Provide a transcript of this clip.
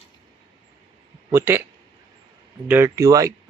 Puti. Dirty white.